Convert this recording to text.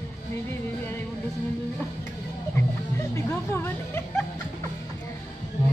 Bibi, bibi, aray mo dos nga. Di gwapo ba?